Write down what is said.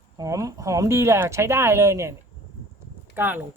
หอมหอมดีเลยใช้ได้เลยเนี่ย ก็หลวง